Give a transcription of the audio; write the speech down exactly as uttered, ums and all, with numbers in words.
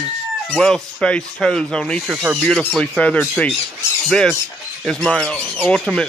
Well-spaced toes on each of her beautifully feathered feet. This is my ultimate.